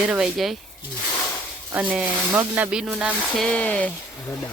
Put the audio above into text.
ધેરવાઈ જાય. અને મગના બીનું નામ છે. રડા.